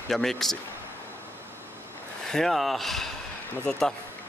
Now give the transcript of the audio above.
Ja miksi? Jaa, no.